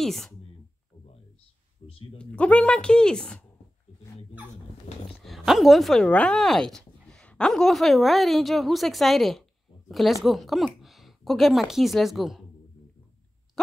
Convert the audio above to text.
Keys. Go bring my keys. I'm going for a ride. I'm going for a ride, Angel. Who's excited? Okay, let's go. Come on. Go get my keys. Let's go.